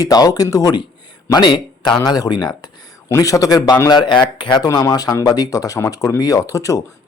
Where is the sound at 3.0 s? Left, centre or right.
Left.